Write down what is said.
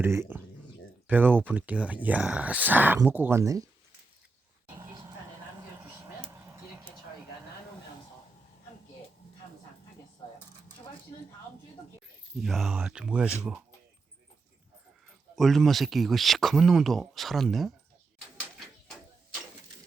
배가 고프니까 이야, 싹 먹고 갔네. 게시판에 남겨주시면 이렇게 저희가 나누면서 함께 감상하겠어요. 주박 씨는 다음 주에도 이야, 저 뭐야 저거. 얼마나 새끼 이거 시커먼 놈도 살았네.